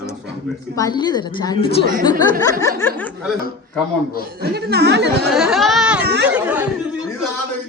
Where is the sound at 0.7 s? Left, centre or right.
Centre.